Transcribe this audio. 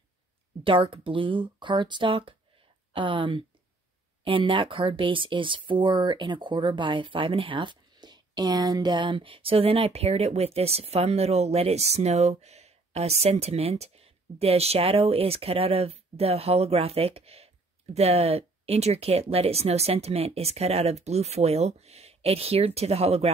dark blue cardstock. And that card base is 4¼ by 5.5. And so then I paired it with this fun little Let It Snow sentiment. The shadow is cut out of the holographic. The intricate Let It Snow sentiment is cut out of blue foil, adhered to the holographic.